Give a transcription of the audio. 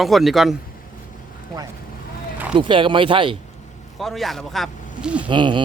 องคนนี่ก่อน ห่วย ลูกแพรกับไม้ไทย ขออนุญาตแล้วบ่ครับ